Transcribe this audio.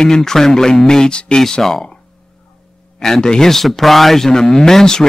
And trembling meets Esau. And to his surprise and immense